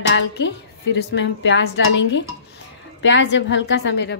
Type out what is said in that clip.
डाल के फिर उसमें हम प्याज डालेंगे। प्याज जब हल्का सा मेरा